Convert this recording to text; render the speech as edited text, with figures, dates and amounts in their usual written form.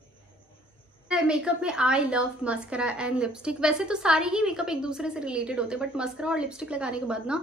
Makeup में I love mascara and lipstick. वैसे तो सारे ही मेकअप एक दूसरे से रिलेटेड होते हैं, बट मस्करा और लिपस्टिक लगाने के बाद ना।